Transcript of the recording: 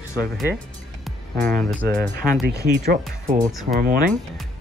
Which is over here. And there's a handy key drop for tomorrow morning.